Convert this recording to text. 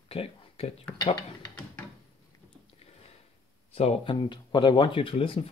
Okay, get your cup. So, and what I want you to listen